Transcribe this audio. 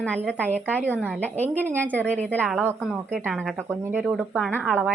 നല്ലൊരു തയ്യക്കാരിയൊന്നുമല്ല, എങ്കിലും ഞാൻ ചെറിയ രീതിയിൽ അളവൊക്കെ നോക്കിയിട്ടാണ് കേട്ടോ. കുഞ്ഞിന്റെ ഒരു ഉടുപ്പാണ് അളവായിട്ട്.